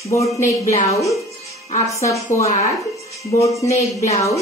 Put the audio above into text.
Boat neck blouse. आप सबको आज बोट नेक ब्लाउज।